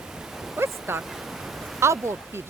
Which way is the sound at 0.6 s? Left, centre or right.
Right.